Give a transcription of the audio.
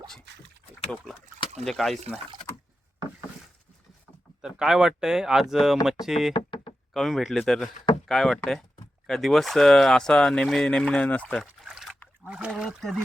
एक टोपला म्हणजे काहीच नाही. तर काय वाटतंय, आज मच्छी कमी भेटली तर काय वाटतंय? काय दिवस असा नेहमी नेहमी नसतं? असं रोज कधी.